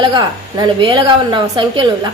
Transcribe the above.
నన్ను వేలుగా ఉన్న సంఖ్యలు.